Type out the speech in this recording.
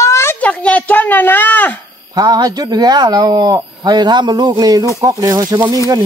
จักยาจนน่ะนะ พาให้จุดเหือ แล้วให้ถามว่าลูกนี่ ลูกก๊อกนี่ เขาสิมามีเงิน